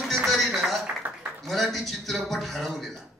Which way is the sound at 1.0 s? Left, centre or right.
Right.